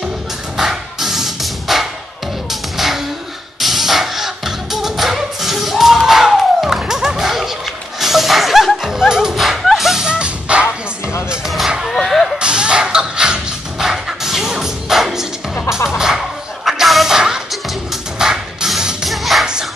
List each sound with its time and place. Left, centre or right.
0.6 s music: centre
3.6 s music: centre
10.0 s music: right
11.4 s a sound: centre
12.4 s music: centre
19.0 s music: centre